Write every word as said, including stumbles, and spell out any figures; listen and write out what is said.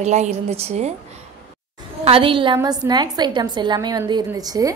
இருந்துச்சு. அது இல்லாமல் ஸ்நாக்ஸ் ஐட்டம்ஸ் எல்லாமே வந்து இருந்துச்சு.